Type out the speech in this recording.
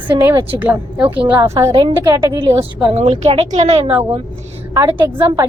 வச்சுக்கலாம், ஓகேங்களா? ரெண்டு கேட்டகரியில் யோசிச்சு பாருங்கள். உங்களுக்கு கிடைக்கலன்னா என்ன ஆகும்? அடுத்த எக்ஸாம்.